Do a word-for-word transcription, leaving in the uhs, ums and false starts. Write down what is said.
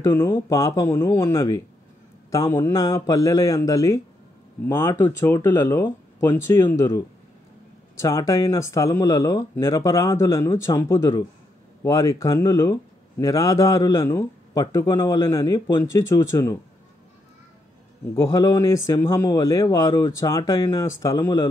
పాపమును ఉన్నవి. తామున్న పల్లెలయందలి మాటు చోటులలో పొంచియుందురు. చాటైన స్థలములలో నిరపరాధులను చంపుదురు. వారి కన్నులు నిరాధారులను పట్టుకొనవలెనని పొంచి చూచును. గుహలోని సింహము వలె వారు చాటైన స్థలములలో.